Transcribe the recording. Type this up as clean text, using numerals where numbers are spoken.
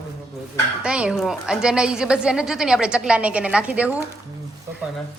તઈ હું અને જેને ઈ જે બસ જેને જોતું ને આપણે ચકલાને કે નાખી દેવું. પપ્પા.